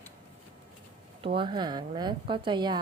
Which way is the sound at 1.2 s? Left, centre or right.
Centre.